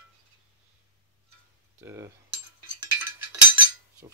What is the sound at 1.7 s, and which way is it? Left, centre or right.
Cutlery, centre.